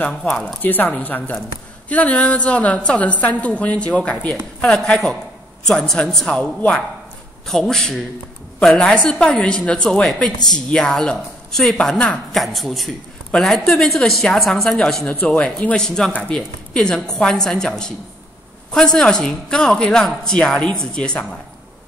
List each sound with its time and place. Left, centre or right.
0.6 s speech: left; by 15.0 s centre
15.0 s speech: centre